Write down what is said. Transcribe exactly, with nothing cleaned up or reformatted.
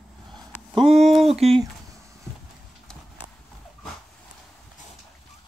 Boogie.